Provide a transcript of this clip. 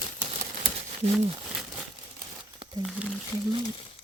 นี่ แต่ไม่